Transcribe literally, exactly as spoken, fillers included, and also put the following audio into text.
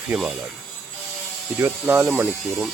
മാളാണ്. ഇരുപത്തിനാല് മണിക്കൂറും.